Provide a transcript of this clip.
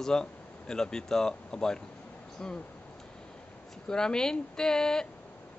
E la vita a Byron? Sicuramente.